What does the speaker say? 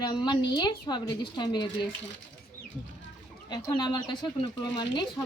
আম্মা নিয়ে সব রেজিস্টার মেরে দিয়েছে। এখন আমার কাছে কোনো প্রমাণ নেই, সব।